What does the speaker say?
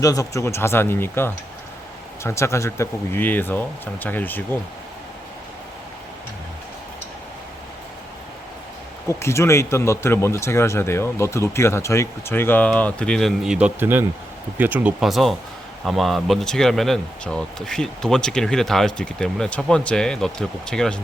운전석 쪽은 좌산이니까 장착하실 때 꼭 유의해서 장착해 주시고, 꼭 기존에 있던 너트를 먼저 체결하셔야 돼요. 너트 높이가 다 저희가 드리는 이 너트는 높이가 좀 높아서 아마 먼저 체결하면은 두 번째 끼는 휠에 닿을 수도 있기 때문에 첫 번째 너트를 꼭 체결하신.